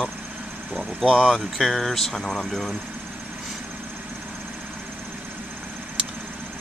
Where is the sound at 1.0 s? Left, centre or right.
Centre.